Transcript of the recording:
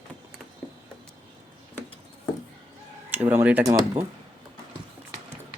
এবার আমরা এটাকে মাপবো।